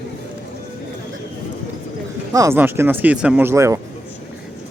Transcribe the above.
Ну, знову ж таки, наскільки це можливо.